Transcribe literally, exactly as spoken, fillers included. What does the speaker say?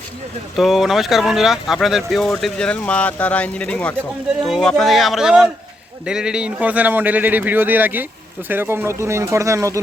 তো নমস্কার বন্ধুরা, আপনাদের প্রিয় ইউটিউব চ্যানেল মা তারা ইঞ্জিনিয়ারিং ওয়ার্কশপ। তো আপনাদেরকে আমরা যেমন daily daily information এবং daily daily video দিয়ে রাখি, তো সেরকম নতুন ইনফরমেশন, নতুন।